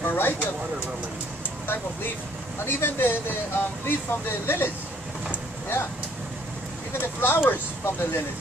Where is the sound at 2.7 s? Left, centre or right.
Left.